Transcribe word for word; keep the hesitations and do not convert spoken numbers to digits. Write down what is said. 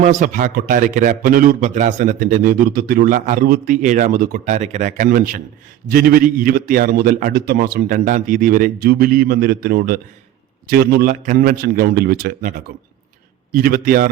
സഭ കൊട്ടാരക്കര പുനലൂർ ഭദ്രാസനത്തിന്റെ നേതൃത്വത്തിലുള്ള അറുപത്തി ഏഴാമത് കൊട്ടാരക്കര കൺവെൻഷൻ ജനുവരി ഇരുപത്തിയാറ് മുതൽ അടുത്ത മാസം രണ്ടാം തീയതി വരെ ജൂബിലി മന്ദിരത്തിനോട് ചേർന്നുള്ള കൺവെൻഷൻ ഗ്രൗണ്ടിൽ വെച്ച് നടക്കും. ഇരുപത്തിയാറ്.